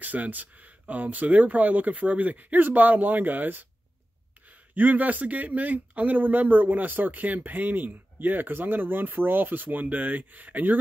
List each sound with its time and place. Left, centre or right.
0.0 s speech: right